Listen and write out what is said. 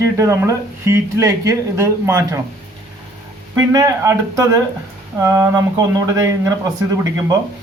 നമ്മൾ ഹീറ്റിലേക്ക് ഇത് മാറ്റണം. പിന്നെ അടുത്തത് നമുക്ക് ഒന്നുകൂടി ഇങ്ങനെ പ്രസ് ചെയ്ത് പിടിക്കുമ്പോൾ.